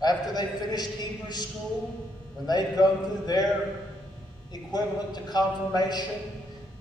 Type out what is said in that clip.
After they finished Hebrew school, when they've gone through their equivalent to confirmation,